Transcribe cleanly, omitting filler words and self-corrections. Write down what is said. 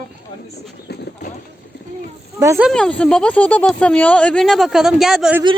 Basamıyor musun? Babası o da basamıyor. Öbürüne bakalım. Gel öbürüne.